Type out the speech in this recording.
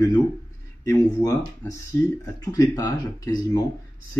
Et on voit ainsi à toutes les pages quasiment.